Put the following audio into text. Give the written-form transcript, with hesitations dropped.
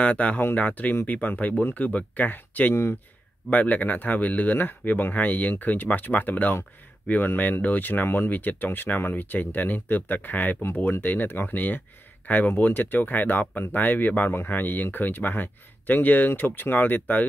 តា Honda Dream 2024 គឺប្រកាសចេញបែបលក្ខណៈថាវាលឿនណាវាបង្ហាញឲ្យយើងឃើញច្បាស់ច្បាស់តែម្ដងវាមិនមែនដូចឆ្នាំមុនវាជិតចុងឆ្នាំបានវាចេញតែនេះទើបតែខែ9ទេអ្នកទាំងអស់គ្នាខែ9ជិតចូលខែ10ប៉ុន្តែវាបានបង្ហាញឲ្យយើងឃើញច្បាស់ហើយអញ្ចឹងយើងឈប់ឆ្ងល់ទៀតទៅ។